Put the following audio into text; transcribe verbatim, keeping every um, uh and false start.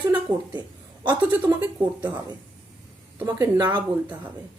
না করতে, অথচ তোমাকে করতে হবে, তোমাকে না বলতে হবে।